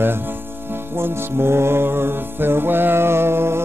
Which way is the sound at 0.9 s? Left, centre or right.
Right.